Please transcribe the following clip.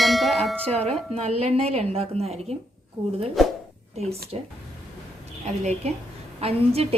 നമുക്ക് അച്ചാറ് നല്ലെണ്ണയിൽ ഉണ്ടാക്കുന്നതായിരിക്കും കൂടുതൽ ടേസ്റ്റ്. അതിലേക്ക് 5.